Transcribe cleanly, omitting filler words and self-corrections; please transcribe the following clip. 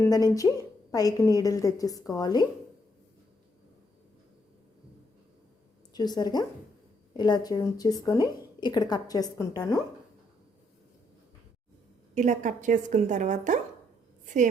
కింద నుంచి పైకి నీడిల్ తెచ్చేసుకోవాలి. చూసారుగా, ఇలా చేసుకొని ఇక్కడ కట్ చేసుకుంటాను. ఇలా కట్ చేసుకున్న తర్వాత సేమ్.